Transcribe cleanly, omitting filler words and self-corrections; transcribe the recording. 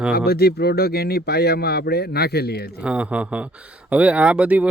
આ બધી પ્રોડક્ટ એની પાયામાં આપણે નાખેલી હતી. હા હા હા હવે આ બધી.